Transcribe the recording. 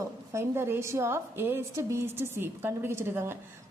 Find the ratio of A is to B is to C கண்டுபிடிக்க வச்சிருக்காங்க.